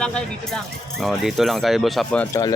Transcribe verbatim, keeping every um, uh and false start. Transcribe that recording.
Lang kayo dito lang. Oh, dito lang kay Boss Hapon at saka.